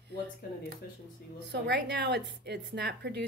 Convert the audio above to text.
What's kind of the efficiency look like? So right now it's not producing.